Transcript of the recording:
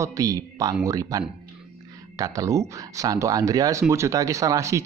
Roti panguripan. Katelu, Santo Andreas mujudake salah.